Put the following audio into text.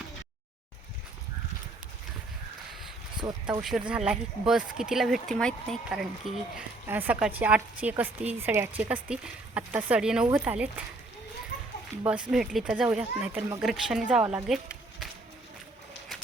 So आत्ता उशीर झाला आहे. बस कितीला भेटते माहीत नाही, कारण की सकाळची 8ची एक असती, 8:30ची एक असती. आत्ता 9:30 होत आलेत. बस भेटली तर जाऊयात, नाहीतर मग रिक्षाने जावं लागेल.